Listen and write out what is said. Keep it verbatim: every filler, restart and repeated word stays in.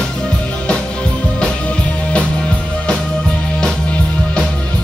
(no speech)